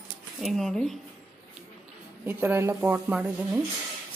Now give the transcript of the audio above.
ಈಗ ನೋಡಿ, ಈ ಥರ ಎಲ್ಲ ಪಾಟ್ ಮಾಡಿದ್ದೀನಿ.